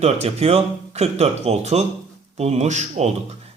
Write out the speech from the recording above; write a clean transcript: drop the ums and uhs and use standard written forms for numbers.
4 yapıyor. 44 voltu bulmuş olduk.